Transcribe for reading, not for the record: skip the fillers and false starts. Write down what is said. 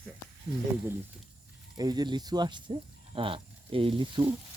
এই যে লিচু, এই যে লিচু আসছে, হ্যাঁ, এই লিচু।